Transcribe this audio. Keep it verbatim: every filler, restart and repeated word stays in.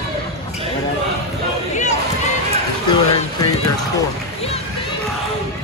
They still hadn't changed that score.